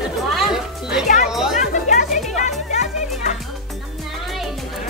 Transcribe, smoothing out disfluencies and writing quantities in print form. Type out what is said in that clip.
Năm nay.